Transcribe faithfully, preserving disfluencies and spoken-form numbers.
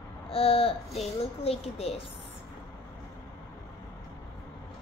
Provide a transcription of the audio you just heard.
Uh, they look like this.